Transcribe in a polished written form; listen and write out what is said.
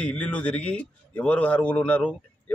ఇల్లు తిరిగి ఎవరు అర్హులు ఉన్నారు.